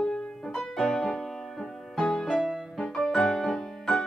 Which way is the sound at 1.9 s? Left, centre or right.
Centre.